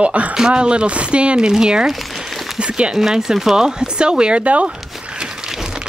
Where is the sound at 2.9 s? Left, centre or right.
Centre; by 4.7 s right.